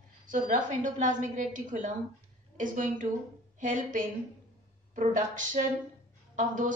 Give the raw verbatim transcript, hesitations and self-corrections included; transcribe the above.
So rough endoplasmic reticulum is going to help in production of those.